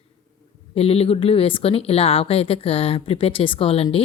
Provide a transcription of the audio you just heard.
వెల్లుల్లి గుడ్లు వేసుకొని ఇలా ఆవకాయ అయితే ప్రిపేర్ చేసుకోవాలండి.